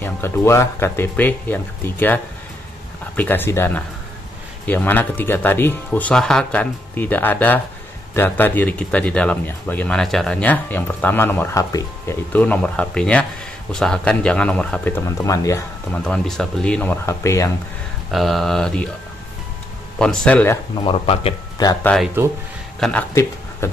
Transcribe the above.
Yang kedua KTP, yang ketiga aplikasi Dana. Yang mana ketiga tadi usahakan tidak ada data diri kita di dalamnya. Bagaimana caranya? Yang pertama nomor HP, yaitu nomor HP-nya usahakan jangan nomor HP teman-teman ya. Teman-teman bisa beli nomor HP yang di ponsel ya, nomor paket data itu kan aktif.